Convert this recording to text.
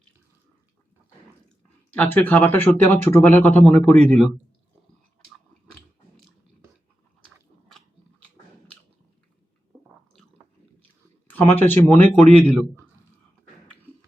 আজকের খাবারটা সত্যি আমার ছোটবেলার কথা মনে পড়িয়ে দিল। ক্ষমা চাইছি, মনে করিয়ে দিল।